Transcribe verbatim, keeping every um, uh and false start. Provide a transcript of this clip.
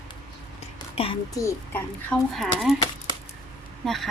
การจีบการเข้าหา นะคะ